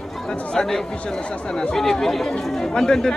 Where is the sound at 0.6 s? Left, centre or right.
Centre.